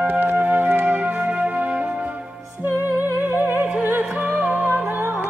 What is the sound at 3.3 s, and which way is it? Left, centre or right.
Opera, right.